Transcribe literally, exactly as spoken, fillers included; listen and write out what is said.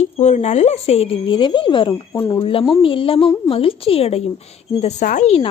ஒரு நல்ல செய்தி விரைவில் வரும். உன் உள்ளமும் இல்லமும் மகிழ்ச்சியடையும். இந்த சாயின்.